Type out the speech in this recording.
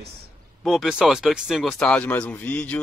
Bom, pessoal, espero que vocês tenham gostado de mais um vídeo.